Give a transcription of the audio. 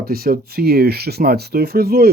Цією 16-ю фрезою.